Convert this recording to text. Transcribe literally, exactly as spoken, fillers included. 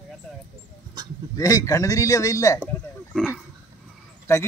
டேய் கண்ணு தெரியலையா வெயில்ல?